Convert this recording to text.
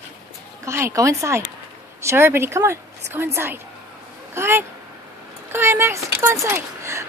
Go ahead, go inside. Show everybody, come on, let's go inside. Go ahead. Go ahead, Max, go inside.